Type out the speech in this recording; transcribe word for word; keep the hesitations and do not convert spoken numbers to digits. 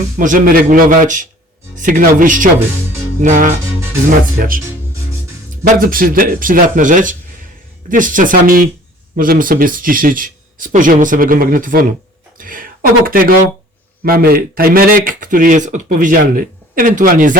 Możemy regulować sygnał wyjściowy na wzmacniacz. Bardzo przydatna rzecz, gdyż czasami możemy sobie ściszyć z poziomu samego magnetofonu. Obok tego mamy timerek, który jest odpowiedzialny ewentualnie za